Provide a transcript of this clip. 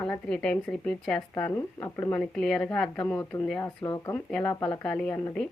అలా 3 times repeat చేస్తాను. అప్పుడు మనకి క్లియర్గా అర్థమవుతుంది ఆ శ్లోకం ఎలా పలకాలి అన్నది.